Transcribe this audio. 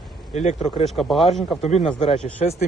Електрокришка багажника. Автомобіль у нас, до речі, 6.